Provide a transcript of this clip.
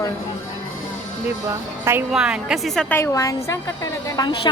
Di ba? Taiwan. Kasi sa Taiwan, Saan ka talaga pang.